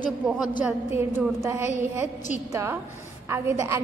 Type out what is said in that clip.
जो बहुत ज़्यादा तेज दौड़ता है, ये है चीता। आगे द।